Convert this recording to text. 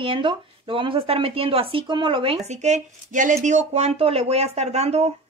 Lo vamos a estar metiendo así como lo ven. Así que ya les digo cuánto le voy a estar dando.